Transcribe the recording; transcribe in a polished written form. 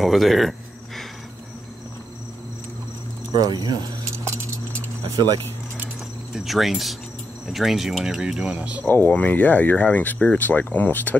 Over there. Bro, yeah. I feel like it drains. It drains you whenever you're doing this. Oh, I mean, yeah, you're having spirits like almost touch.